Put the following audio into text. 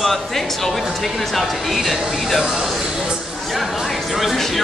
Thanks, Obi, for taking us out to eat at B-Dubs. Yeah, nice. You're